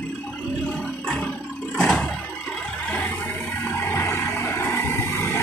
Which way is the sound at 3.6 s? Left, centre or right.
Left.